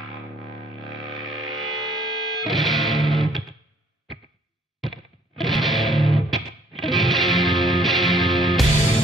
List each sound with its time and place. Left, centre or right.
0.7 s music: centre
5.4 s music: centre
8.7 s music: left